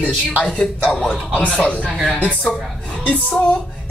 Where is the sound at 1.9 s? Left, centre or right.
Centre.